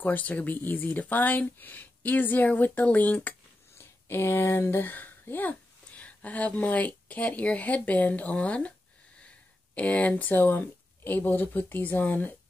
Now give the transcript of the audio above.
course, they're gonna be easy to find, easier with the link. And yeah, I have my cat ear headband on, and so I'm able to put these on.